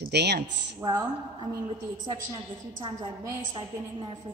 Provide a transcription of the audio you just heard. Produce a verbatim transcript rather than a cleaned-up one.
To dance. Well, I mean, with the exception of the few times I've missed, I've been in there for